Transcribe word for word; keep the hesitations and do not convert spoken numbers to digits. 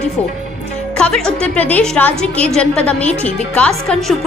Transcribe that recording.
खबर उत्तर प्रदेश राज्य के जनपद अमेठी विकास खंड।